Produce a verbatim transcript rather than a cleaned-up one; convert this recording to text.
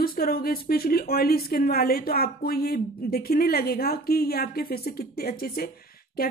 Use करोगे, specially oily skin वाले, तो आपको ये दिखने लगेगा कि ये आपके फेस से कितने अच्छे से क्या।